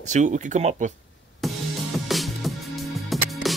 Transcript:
See what we can come up with.